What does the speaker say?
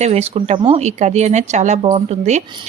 వేసుకుంటాము. ఈ కర్రీ అనేది చాలా బాగుంటుంది.